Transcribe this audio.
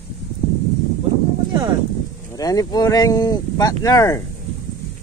Wala ko naman yan. Reni pu reng partner.